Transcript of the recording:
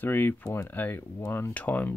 3.81 times.